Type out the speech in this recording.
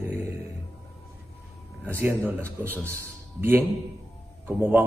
haciendo las cosas bien, como vamos.